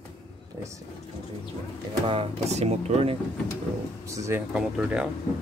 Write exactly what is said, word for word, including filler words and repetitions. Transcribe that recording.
Esse, ela tá sem motor, né? Eu precisei arrancar o motor dela.